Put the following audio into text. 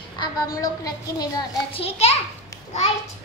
अब हम लोग रख के मिला रहे हैं, ठीक है गाइस।